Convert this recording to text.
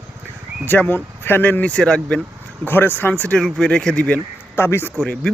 যেমন ফ্যানের নিচে রাখবেন, ঘরে সানসেটের উপরে রেখে দিবেন, তাবিজ করে।